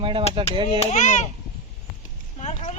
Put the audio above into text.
Madam, అట్లా dare చేయొద్దు మీరు.